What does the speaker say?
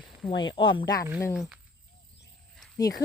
ห้วยอ้อมด้านหนึ่ง นี่คือ